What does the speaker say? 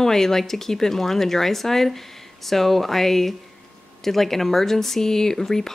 I like to keep it more on the dry side, so I did like an emergency